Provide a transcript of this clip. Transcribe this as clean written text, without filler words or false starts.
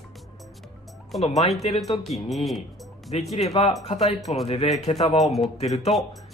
この巻いてる時にできれば片一方の手で毛束を持ってると。